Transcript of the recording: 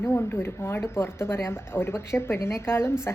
കൊണ്ട് ഒരുപാട് പുറത്ത് പറയാൻ, ഒരുപക്ഷെ പെണ്ണിനേക്കാളും.